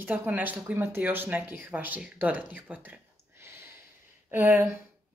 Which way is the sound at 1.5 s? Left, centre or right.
Right.